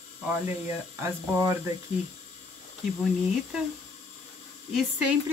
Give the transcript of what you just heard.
Olha aí as bordas aqui, que bonita. E sempre